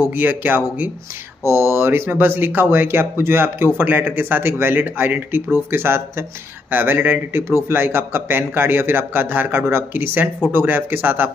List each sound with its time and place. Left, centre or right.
0.0 s speech: right
1.4 s speech: right